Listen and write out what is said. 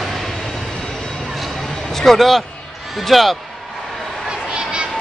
Let's go, dog. Good job.